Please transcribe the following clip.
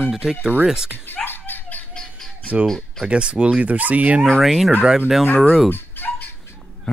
To take the risk. So I guess we'll either see you in the rain or driving down the road.